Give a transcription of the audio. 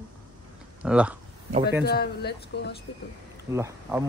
ल अब tension. Let's go hospital. ल अब।